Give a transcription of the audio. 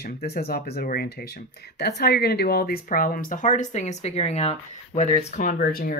This has opposite orientation. That's how you're going to do all these problems. The hardest thing is figuring out whether it's converging or